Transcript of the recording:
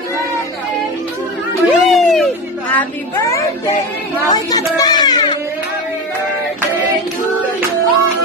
Yay! Happy birthday! Happy birthday! Happy birthday to you!